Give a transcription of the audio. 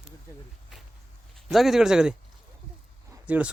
जा की तिकडच्या घरी तिकडे.